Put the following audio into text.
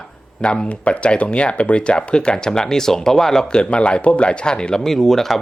นำปัจจัยตรงนี้ไปบริจาคเพื่อการชำระหนี้สงฆ์เพราะว่าเราเกิดมาหลายภพหลายชาติเนี่ยเราไม่รู้นะครับ